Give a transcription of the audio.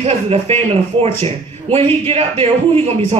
Because of the fame and the fortune. When he get up there, who he gonna be talking?